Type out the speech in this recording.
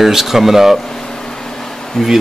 Coming up. UV.